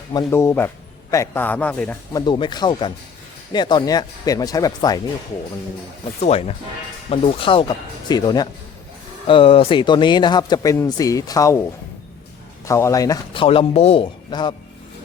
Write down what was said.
มันดูแบบแปลกตามากเลยนะ มันดูไม่เข้ากัน เนี่ยตอนเนี้ยเปลี่ยนมาใช้แบบใสนี่โอ้โหมันสวยนะ มันดูเข้ากับสีตัวเนี้ย สีตัวนี้นะครับจะเป็นสีเทา เทาอะไรนะ เทาลัมโบนะครับ